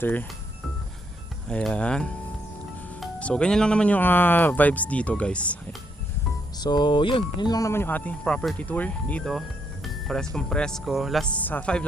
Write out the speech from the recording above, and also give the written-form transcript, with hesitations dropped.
Ayan. So, ganyan lang naman yung vibes dito, guys. Ayan. So, yun. Yun lang naman yung ating property tour dito. Preskong presko. Last 5.